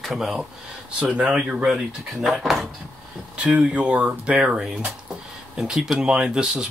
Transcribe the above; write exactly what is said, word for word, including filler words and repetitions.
Come out. So now you're ready to connect it to your bearing. And keep in mind, this is